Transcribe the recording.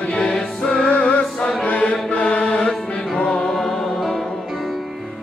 Jesus har grepet min hånd.